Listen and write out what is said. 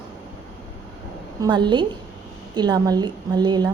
మళ్ళీ ఇలా మళ్ళీ మళ్ళీ ఇలా.